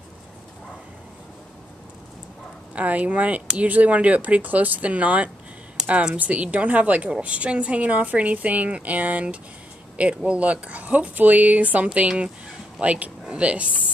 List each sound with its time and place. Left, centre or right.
2.7 s speech: right